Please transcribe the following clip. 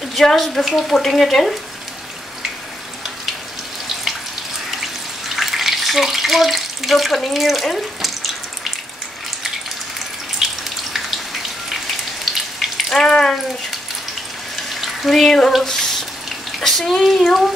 Just before putting it in. So put the paneer in and we will see you.